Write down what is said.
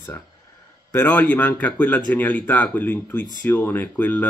Però gli manca quella genialità, quell'intuizione, quel